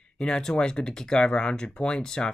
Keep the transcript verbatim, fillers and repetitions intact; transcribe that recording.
You know, it's always good to kick over a hundred points. Uh,